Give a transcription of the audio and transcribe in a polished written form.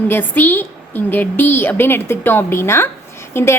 இங்கே சி, இங்கே டி அப்படின்னு எடுத்துக்கிட்டோம் அப்படின்னா இந்த